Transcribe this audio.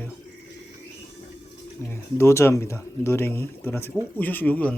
네, 노자입니다. 노랭이, 노란색. 오, 이 자식 여기 왔네.